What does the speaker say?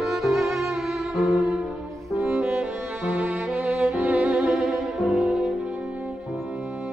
(no speech)